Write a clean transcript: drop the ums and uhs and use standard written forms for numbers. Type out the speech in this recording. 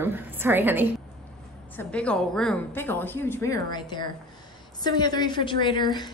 Sorry, honey. It's a big old room, big old huge mirror right there. So we have the refrigerator.